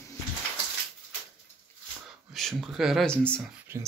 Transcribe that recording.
В общем, какая разница, в принципе.